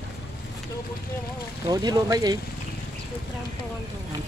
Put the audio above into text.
ក្រូចនេះលក់មិនអី? 5000។